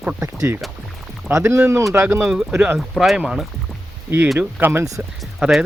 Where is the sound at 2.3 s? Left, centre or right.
Centre.